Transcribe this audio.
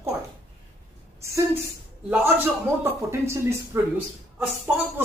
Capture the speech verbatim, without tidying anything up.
Coil. Since large amount of potential is produced, a spark was